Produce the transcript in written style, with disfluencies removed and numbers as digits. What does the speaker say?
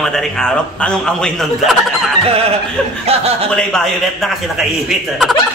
Madaling araw, anong amoy nun dad? Kulay violet na kasi nakaipit.